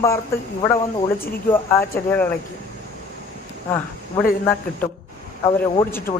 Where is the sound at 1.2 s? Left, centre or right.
Centre.